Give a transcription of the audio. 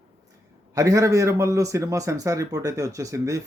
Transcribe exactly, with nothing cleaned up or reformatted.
Harihara Veeramallu cinema censor report అయితే వచ్చేసింది.